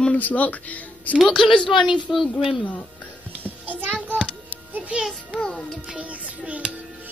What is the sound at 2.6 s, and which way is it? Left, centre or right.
Music, left.